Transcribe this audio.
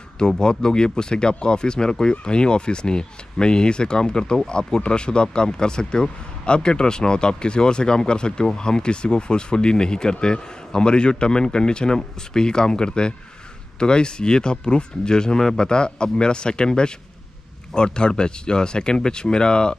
तो बहुत लोग ये पूछते हैं कि आपका ऑफिस, मेरा कोई कहीं ऑफिस नहीं है, मैं यहीं से काम करता हूँ। आपको ट्रस्ट हो तो आप काम कर सकते हो, आपके ट्रस्ट ना हो तो आप किसी और से काम कर सकते हो। हम किसी को फोर्सफुली नहीं करते, हमारी जो term and condition है हम उस पर ही काम करते हैं। तो गाइस ये था प्रूफ जैसे मैंने बताया। अब मेरा सेकंड बैच और third batch, second batch मेरा।